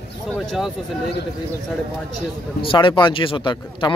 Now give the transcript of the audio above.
425 से लेके तकरीबन 550-600 तक। 550-600 तक।